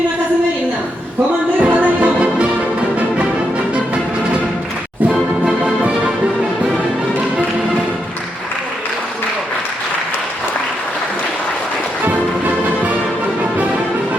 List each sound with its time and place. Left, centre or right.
1.6 s music: right
12.0 s music: right